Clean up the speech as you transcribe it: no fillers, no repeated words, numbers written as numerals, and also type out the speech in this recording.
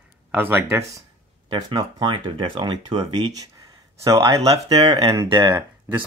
I was like, there's no point if there's only two of each. So I left there, and this